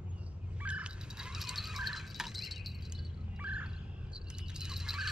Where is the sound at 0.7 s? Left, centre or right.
Right.